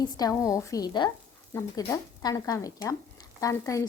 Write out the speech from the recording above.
ഈ stove off ചെയ്ത് നമുക്കിത് തണുക്കാൻ വയ്ക്കാം. തണുത്തതിന്.